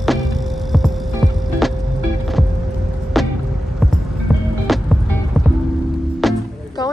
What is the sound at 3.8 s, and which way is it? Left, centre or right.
Music, centre.